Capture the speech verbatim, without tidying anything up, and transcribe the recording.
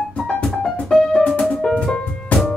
(no speech)